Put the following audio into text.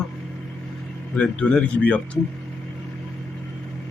Böyle döner gibi yaptım.